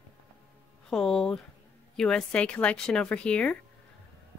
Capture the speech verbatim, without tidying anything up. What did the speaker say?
Whole U S A collection over here.